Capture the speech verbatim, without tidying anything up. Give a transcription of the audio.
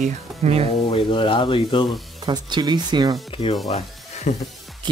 Mira. Oh, dorado y todo. Estás chulísimo. Qué guay.